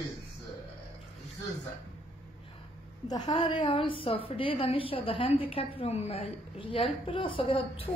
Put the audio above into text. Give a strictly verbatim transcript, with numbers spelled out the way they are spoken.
Det her er altså fordi dem ikke hadde handikaprom med hjelpere, så vi hadde to.